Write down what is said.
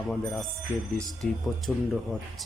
আমাদের আজকে বৃষ্টি প্রচণ্ড হচ্ছে।